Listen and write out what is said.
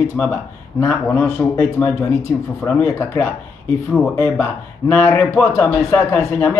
Bɛtumi aba na wɔn nso atumi ajoin team foforɔ no yɛ kakra a ɛfiri hɔ ɛreba. Na report a mɛnsa kan sɛ Nyame.